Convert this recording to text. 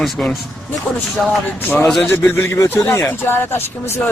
Konuş konuş. Ne konuşacağım abi? Lan az önce bülbül gibi ötüyordun ya. Ticaret aşkımızı.